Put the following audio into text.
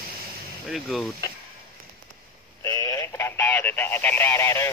Very good. ទេក៏បានដើរទៅកាមេរ៉ារ៉ា។